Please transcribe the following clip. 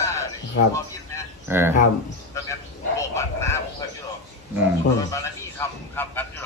ครับ เออ ครับ